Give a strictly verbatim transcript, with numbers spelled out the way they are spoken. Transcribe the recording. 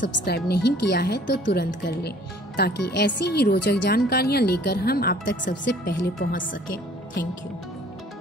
Subscribe नहीं किया है तो तुरंत कर लें, ताकि ऐसी ही रोचक जानकारियां लेकर हम आप तक सबसे पहले पहुंच सकें। Thank you.